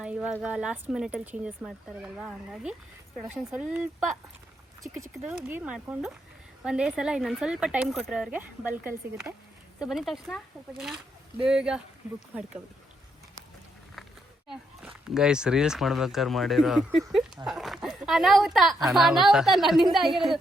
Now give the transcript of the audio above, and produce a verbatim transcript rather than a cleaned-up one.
ಇವಾಗ last ಮಿನಿಟಲ್ಲಿ changes ಮಾಡ್ತಾರಲ್ವ, ಹಾಗಾಗಿ production ಸ್ವಲ್ಪ ಚಿಕ್ಕ ಚಿಕ್ಕದಾಗಿ ಮಾಡಿಕೊಂಡು ಒಂದೇ ಸಲ ಇನ್ನೊಂದು ಸ್ವಲ್ಪ ಟೈಮ್ ಕೊಟ್ಟರೆ ಅವ್ರಿಗೆ ಬಲ್ಕಲ್ಲಿ ಸಿಗುತ್ತೆ. ಸೊ ಬಂದಿದ ತಕ್ಷಣ ಸ್ವಲ್ಪ ಜನ ಬೇಗ ಬುಕ್ ಮಾಡ್ಕೊಬಿಡಿ. ಗೈಸ್, ರೀಲ್ಸ್ ಮಾಡ್ಬೇಕಾದ್ರೆ ಮಾಡಿರೋ ಅನಾಹುತ, ಅನಾಹುತ ನನ್ನಿಂದ ಆಗಿರೋದು.